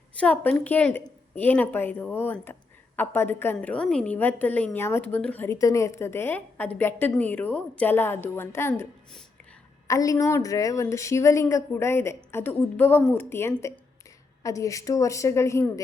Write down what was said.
So ಅಪ್ಪನ ಕೇಳಿದೆ, ಏನಪ್ಪ ಇದು ಅಂತ. ಅಪ್ಪ ಅದಕ್ಕಂದರು, ನೀನು ಇವತ್ತಲ್ಲ ಇನ್ಯಾವತ್ತು ಬಂದರೂ ಹರಿತಾನೆ ಇರ್ತದೆ, ಅದು ಬೆಟ್ಟದ ನೀರು, ಜಲ ಅದು ಅಂತ ಅಂದರು. ಅಲ್ಲಿ ನೋಡ್ರೆ ಒಂದು ಶಿವಲಿಂಗ ಕೂಡ ಇದೆ, ಅದು ಉದ್ಭವ ಮೂರ್ತಿ ಅಂತೆ. ಅದು ಎಷ್ಟೋ ವರ್ಷಗಳ ಹಿಂದೆ.